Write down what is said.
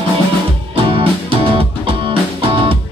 (no speech)